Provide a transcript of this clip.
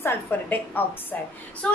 Sulfur dioxide. So